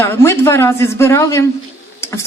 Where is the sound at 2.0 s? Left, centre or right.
Centre.